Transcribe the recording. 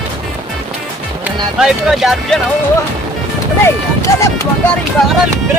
હા, એકલો જાડુ છે ને, હો, હો. અરે, અરે, બંગાળી બારા લુગડે.